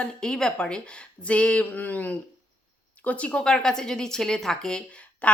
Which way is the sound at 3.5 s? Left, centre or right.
Centre.